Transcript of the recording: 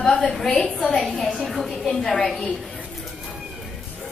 Above the grate so that you can actually cook it indirectly.